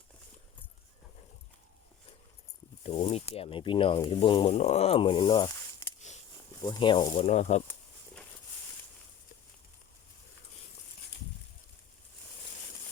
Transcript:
โตมีแต้มให้พี่น้องสิเบิ่งบ่น้อมื้อนี้น้อ บ่แห้วบ่น้อครับ